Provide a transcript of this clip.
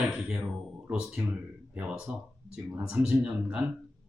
기계로 로스팅을 배워서 지금 한 30년간.